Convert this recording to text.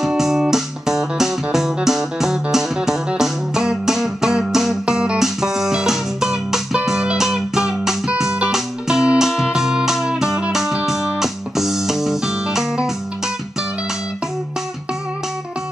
(no speech)